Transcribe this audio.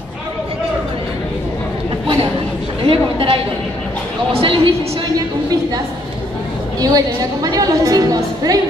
Bueno, les voy a comentar algo. Como ya les dije, yo venía con pistas y bueno, me acompañaban los chicos, pero hay un